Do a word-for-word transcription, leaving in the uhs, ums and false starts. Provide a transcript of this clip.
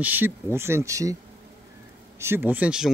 십오 센티미터, 십오 센티미터 정도.